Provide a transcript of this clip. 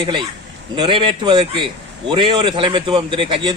நிறைவேற்றுவதற்கு ஒரே ஒரு தலைமைத்துவம் திரு.